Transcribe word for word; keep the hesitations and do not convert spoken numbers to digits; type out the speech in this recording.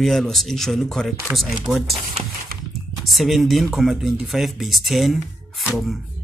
Was actually correct because I got seventeen comma twenty-five base ten from.